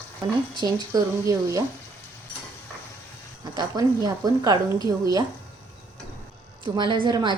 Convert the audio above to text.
आपण हे चेंज करून घेऊया. आता आपण हे आपण काढून घेऊया. तुम्हाला जर माझ्या